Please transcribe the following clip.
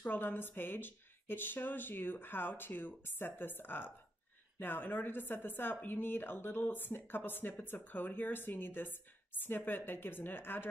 Scroll down this page, it shows you how to set this up. Now, in order to set this up, you need a little couple snippets of code here. So you need this snippet that gives an address.